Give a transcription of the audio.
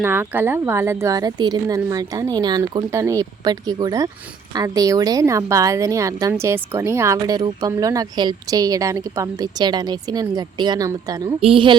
నా కల వాళ్ళ ద్వారా తీరిందనమాట. నేను అనుకుంటాను ఎప్పటికీ కూడా ఆ దేవుడే నా బాధని అర్థం చేసుకొని ఆవిడ రూపంలో నాకు హెల్ప్ చేయడానికి పంపించాడు అనేసి నేను గట్టిగా నమ్ముతాను. ఈ హెల్ప్.